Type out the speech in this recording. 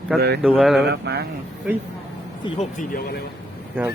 ก็ดูแล้ว มั้ง เฮ้ย สีผมสีเดียวกันเลยวะ ครับ